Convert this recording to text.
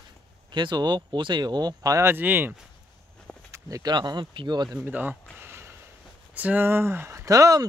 계속 보세요. 봐야지 내 거랑 비교가 됩니다. 자, 다음.